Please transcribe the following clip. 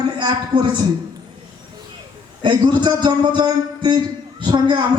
Add করেছি। এই গুরুচাঁদ জন্মজয়ন্তীর সঙ্গে আমরা।